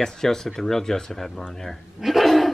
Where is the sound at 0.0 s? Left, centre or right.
Centre.